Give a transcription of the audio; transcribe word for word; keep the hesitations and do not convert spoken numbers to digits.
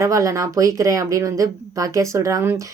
பரவாயில்ல நான் போய்க்கிறேன் அப்படின்னு வந்து பாக்கியா சொல்கிறாங்க.